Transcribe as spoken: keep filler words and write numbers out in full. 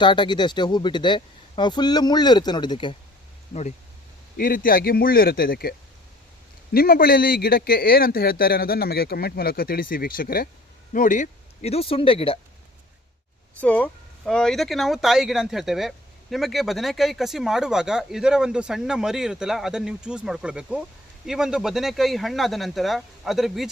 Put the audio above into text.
Start ಆಗಿದೆ ಅಷ್ಟೇ, ಹೂ ಬಿಟ್ಟಿದೆ. ಫುಲ್ ಮುಳ್ಳಿರುತ್ತೆ ನೋಡಿ ಇದಕ್ಕೆ. ನೋಡಿ, ಈ ರೀತಿಯಾಗಿ ಮುಳ್ಳಿರುತ್ತೆ ಇದಕ್ಕೆ. ನಿಮ್ಮ ಬಳಿಯಲ್ಲಿ ಈ ಗಿಡಕ್ಕೆ ಏನಂತ ಹೇಳ್ತಾರೆ ಅನ್ನೋದನ್ನು ನಮಗೆ ಕಮೆಂಟ್ ಮೂಲಕ ತಿಳಿಸಿ ವೀಕ್ಷಕರೇ. ನೋಡಿ, ಇದು ಸುಂಡೆ ಗಿಡ. ಸೊ ಇದಕ್ಕೆ ನಾವು ತಾಯಿ ಗಿಡ ಅಂತ ಹೇಳ್ತೇವೆ. ನಿಮಗೆ ಬದನೆಕಾಯಿ ಕಸಿ ಮಾಡುವಾಗ ಇದರ ಒಂದು ಸಣ್ಣ ಮರಿ ಇರುತ್ತಲ್ಲ, ಅದನ್ನು ನೀವು ಚೂಸ್ ಮಾಡ್ಕೊಳ್ಬೇಕು. ಈ ಒಂದು ಬದನೆಕಾಯಿ ಹಣ್ಣಾದ ನಂತರ ಅದರ ಬೀಜ.